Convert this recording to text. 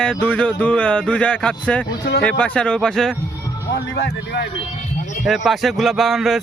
দুই জায়গায় খাচ্ছে, এই পাশে আর ওই পাশে। এই পাশে গোলাপ বাগান রয়েছে।